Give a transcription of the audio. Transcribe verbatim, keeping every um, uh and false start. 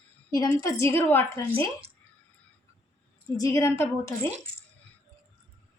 ఇదంతా జిగురు వాటర్ అండి. ఈ జిగురంతా పోతుంది.